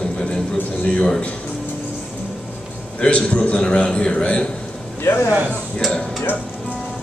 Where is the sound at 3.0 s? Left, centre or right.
Left.